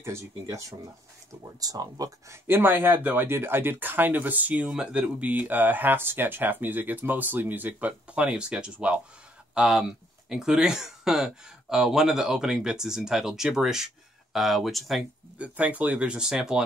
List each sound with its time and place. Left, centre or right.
0.0 s speech: right
1.6 s speech: right
2.4 s speech: right; by 15.0 s centre
15.3 s speech: centre